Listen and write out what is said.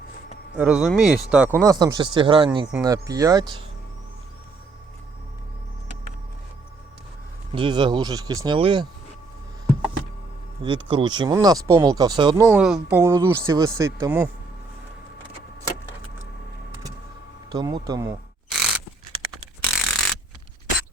Розуміюсь, так, у нас там шестигранник на 5. Дві заглушечки сняли. Відкручуємо. У нас помилка все одно по подушці висить, тому.